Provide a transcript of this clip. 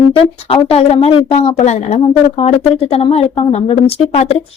வந்துட்டு அவுட் ஆகுற மாதிரி இருப்பாங்க போல. அதனால வந்துட்டு ஒரு கார்டு திருட்டுத்தனமா எடுப்பாங்க. நம்மளோட மிஸ்டேக் பார்த்துட்டு.